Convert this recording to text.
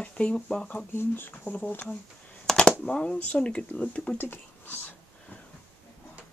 My favourite Mario Kart games all of all time. Mario Sonic Olympic Winter Games.